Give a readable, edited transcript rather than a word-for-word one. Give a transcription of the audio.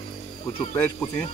Cu ciuperci puțin.